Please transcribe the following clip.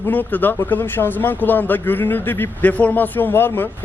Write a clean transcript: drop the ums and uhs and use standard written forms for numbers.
Bu noktada bakalım şanzıman kulağında görünürde bir deformasyon var mı?